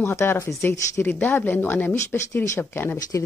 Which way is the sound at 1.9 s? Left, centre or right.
Left.